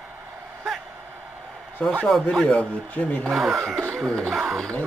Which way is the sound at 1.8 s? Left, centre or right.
Centre.